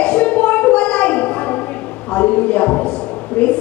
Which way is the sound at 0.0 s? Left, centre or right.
Left.